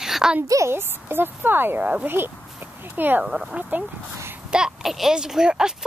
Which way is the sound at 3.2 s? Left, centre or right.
Centre.